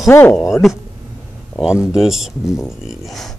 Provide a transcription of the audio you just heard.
Hard on this movie.